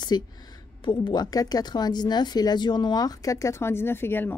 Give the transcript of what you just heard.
C'est pour bois 4,99 et l'azur noir 4,99 également.